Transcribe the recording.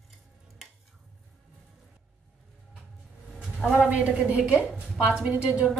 আবার আমি এটাকে ঢেকে 5 মিনিটের জন্য।